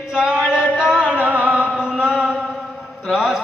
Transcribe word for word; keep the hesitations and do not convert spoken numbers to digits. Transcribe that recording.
चाळताना पुन्हा त्रास.